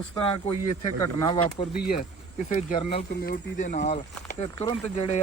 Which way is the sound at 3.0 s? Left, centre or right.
Left.